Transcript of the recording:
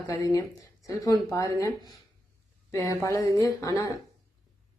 பார்க்காதீங்க. செல்ஃபோன் பாருங்கள், பழகுங்க. ஆனால்.